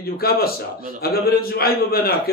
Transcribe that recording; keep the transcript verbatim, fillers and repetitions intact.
بکا بەسە. ئەگە برن جومعەی ببەنا.